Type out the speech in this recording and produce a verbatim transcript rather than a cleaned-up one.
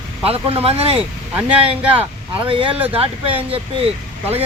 పదకొండు మందిని అన్యాయంగా అరవై ఏళ్ళు దాటిపోయాయని చెప్పి తొలగి.